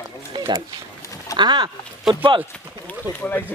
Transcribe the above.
আহা উৎপল।